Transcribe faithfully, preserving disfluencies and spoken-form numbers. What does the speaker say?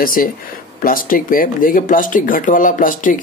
ऐसे प्लास्टिक पे, देखिए प्लास्टिक घट वाला प्लास्टिक।